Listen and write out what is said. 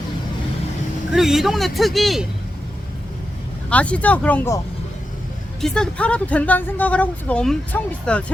그리고 이 동네 특이 아시죠? 그런 거. 비싸게 팔아도 된다는 생각을 하고 있어서 엄청 비싸요.